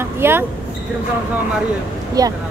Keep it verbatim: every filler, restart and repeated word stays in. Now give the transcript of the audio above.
Ya. Kirim salam sama Maria. Ya.